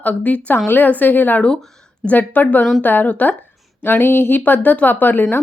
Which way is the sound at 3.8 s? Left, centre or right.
Left.